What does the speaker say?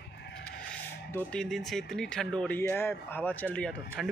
2-3 दिन से इतनी ठंड हो रही है, हवा चल रही है तो ठंड।